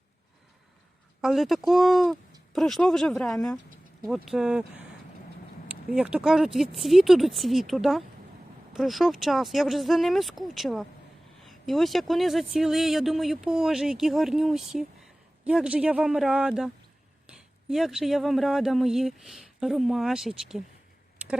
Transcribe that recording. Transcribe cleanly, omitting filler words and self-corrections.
Але тако пройшло вже время. От, як то кажуть, від цвіту до цвіту, да? Пройшов час, я вже за ними скучила. І ось як вони зацвіли, я думаю, боже, які гарнюсі. Як же я вам рада. Як же я вам рада, мої ромашечки.